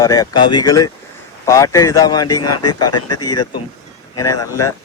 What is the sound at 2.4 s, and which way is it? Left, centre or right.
Speech, left.